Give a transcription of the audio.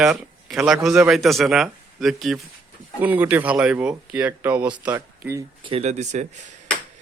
আর খেলা খুঁজে পাইতেছে না যে কি কোন গুটি ফালাইবো, কি একটা অবস্থা, কি খেলে দিছে।